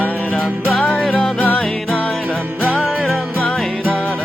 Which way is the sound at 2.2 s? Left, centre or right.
Right.